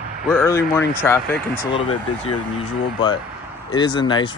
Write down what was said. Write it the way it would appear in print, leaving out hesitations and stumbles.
We're early morning traffic and it's a little bit busier than usual, but it is a nice